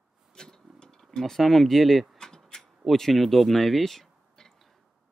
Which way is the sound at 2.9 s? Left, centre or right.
Centre.